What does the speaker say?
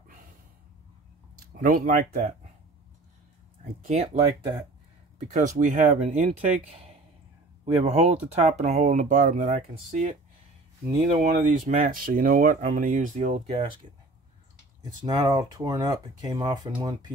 I don't like that. I can't like that because we have an intake. We have a hole at the top and a hole in the bottom that I can see it. Neither one of these match, so you know what? I'm going to use the old gasket. It's not all torn up. It came off in one piece.